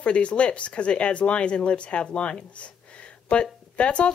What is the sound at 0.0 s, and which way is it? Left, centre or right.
Speech, left.